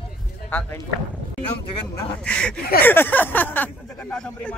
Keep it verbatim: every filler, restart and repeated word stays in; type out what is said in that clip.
हाँ, नाम जगन्नाथ। जगन्नाथ।